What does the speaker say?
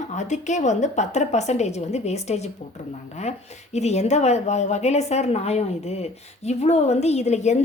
அதுக்கே வந்து 10.5% வந்து வேஸ்டேஜ் போட்டிருந்தாங்க. இது எந்த வகையில் சார் நியாயம் இது? இவ்வளோ வந்து இதில் எந்த